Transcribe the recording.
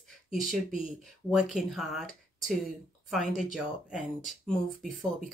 You should be working hard to find a job and move before.